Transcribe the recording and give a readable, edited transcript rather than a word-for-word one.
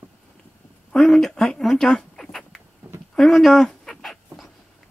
はい、もんちゃん。はい、もんちゃん。はい、もんちゃん。